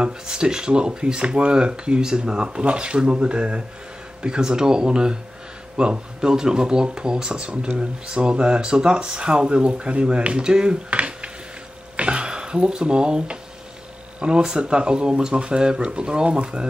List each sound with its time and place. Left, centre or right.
0.4 s speech: right
12.0 s a sound: right
14.4 s speech: right